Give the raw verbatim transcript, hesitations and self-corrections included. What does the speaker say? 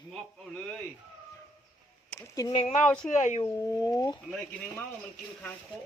งอบเอาเลย กินแมงเม่าเชื่ออยู่ มันไม่ได้กินแมงเม่ามันกินคางคก